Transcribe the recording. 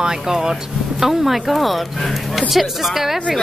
My god. Oh my god. The chips just go everywhere.